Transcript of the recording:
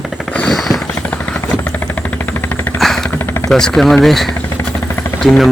তো আজকে আমাদের টিম।